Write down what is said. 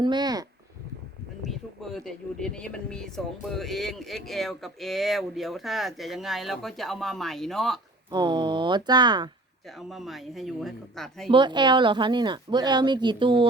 แม่ มันมีทุกเบอร์แต่อยู่เดี๋ยวนี้มันมีสองเบอร์เอง XL กับ L เดี๋ยวถ้าจะยังไงเราก็จะเอามาใหม่เนาะ อ๋อจ้า จะเอามาใหม่ให้อยู่ให้เขาตัดให้ เบอร์ L เหรอคะนี่น่ะ เบอร์ L มีกี่ตัว